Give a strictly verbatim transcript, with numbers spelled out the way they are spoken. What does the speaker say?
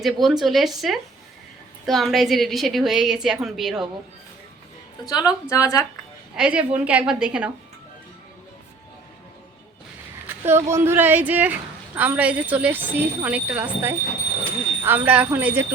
যে বোন চলে এসছে, তো আমরা এই যে রেডি সেডি হয়ে গেছি, এখন বের হব। তো চলো যাওয়া যাক। এই যে বোনকে একবার দেখে নাও। তো বন্ধুরা, এই যে আমরা এই যে চলে এসেছি অনেকটা রাস্তায়। আমরা এখন এই যে।